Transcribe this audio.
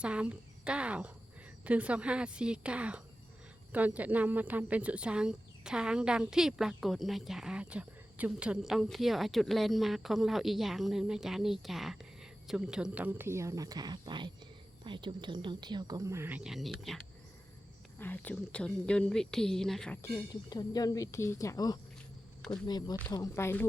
2539 ถึง 2549 ก่อนจะนำมาทำเป็นสุสานช้างดังที่ปรากฏนะจ๊ะชุมชนท่องเที่ยวจุดแลนด์มาร์คของเราอีกอย่างหนึ่งนะจ๊ะนี่จ๊ะ ชุมชนท่องเที่ยวนะคะ ไป ชุมชนท่องเที่ยวก็มาอย่างนี้จ้ะ ชุมชนยนต์วิถีนะคะ เที่ยวชุมชนยนต์วิถีจ้ะโอ้ คุณแม่บัวทองไปนู่น